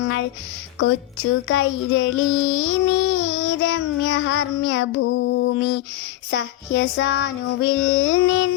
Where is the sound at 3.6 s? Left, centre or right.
Left.